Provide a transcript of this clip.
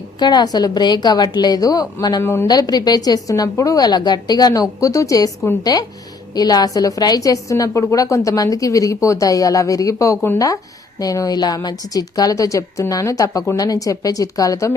ఇక్కడ అసలు బ్రేక్ అవ్వట్లేదు. మనం ఉండలు ప్రిపేర్ చేస్తున్నప్పుడు అలా గట్టిగా నొక్కుతూ చేసుకుంటే ఇలా అసలు ఫ్రై చేస్తున్నప్పుడు కూడా కొంతమందికి విరిగిపోతాయి. అలా విరిగిపోకుండా నేను ఇలా మంచి చిట్కాలతో చెప్తున్నాను. తప్పకుండా నేను చెప్పే చిట్కాలతో.